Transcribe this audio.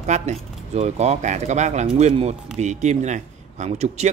Cắt này, rồi có cả cho các bác là nguyên một vỉ kim như này, khoảng một chục chiếc.